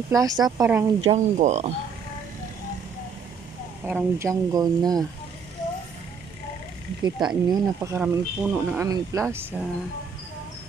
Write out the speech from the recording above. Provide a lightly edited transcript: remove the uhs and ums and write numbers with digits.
Plaza parang jungle. Parang jungle na. Kita nyo, napakaraming puno ng aming plaza.